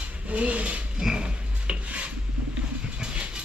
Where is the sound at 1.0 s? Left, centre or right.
Centre.